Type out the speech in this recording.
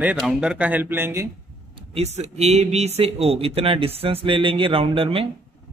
Rounder का help लेंगे, इस AB से O इतना डिस्टेंस ले लेंगे राउंडर में।